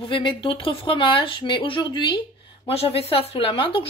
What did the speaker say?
Vous pouvez mettre d'autres fromages, mais aujourd'hui, moi j'avais ça sous la main, donc.